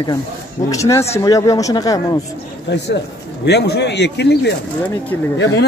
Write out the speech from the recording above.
Ekan. Bu kichkinasichi, bu ham shunaqa mana. Qaysi? Bu ham shu 2 yillik bu ham. Bu ham 2 yillik ekan.